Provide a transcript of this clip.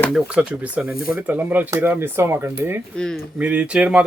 అండి, ఒకసారి చూపిస్తాను. ఎందుకంటే తలంబ్రాల చీర మిస్ అవ్వమాకండి. మీరు ఈ చీర మాత్రం.